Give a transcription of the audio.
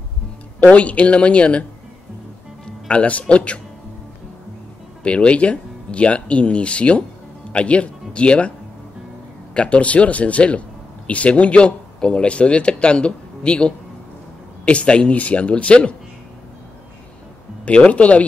Hoy en la mañana, a las 8. Pero ella ya inició ayer, lleva 14 horas en celo. Y según yo, como la estoy detectando, digo, está iniciando el celo. Peor todavía.